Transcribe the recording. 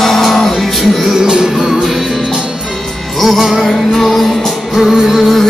Down to the river. Oh, I know a river.